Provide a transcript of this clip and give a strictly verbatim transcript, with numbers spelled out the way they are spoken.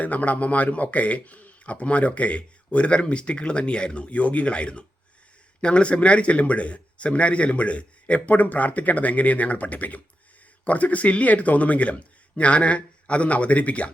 നമ്മുടെ അമ്മമാരും ഒക്കെ അപ്പന്മാരൊക്കെ ഒരുതരം മിസ്റ്റിക്കുകൾ തന്നെയായിരുന്നു, യോഗികളായിരുന്നു. ഞങ്ങൾ സെമിനാരി ചെല്ലുമ്പോൾ സെമിനാരി ചെല്ലുമ്പോൾ എപ്പോഴും പ്രാർത്ഥിക്കേണ്ടത് എങ്ങനെയെന്ന് ഞങ്ങൾ പഠിപ്പിക്കും. കുറച്ചൊക്കെ സില്ലിയായിട്ട് തോന്നുമെങ്കിലും ഞാൻ അതൊന്ന് അവതരിപ്പിക്കാം.